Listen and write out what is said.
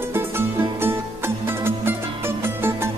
(no speech)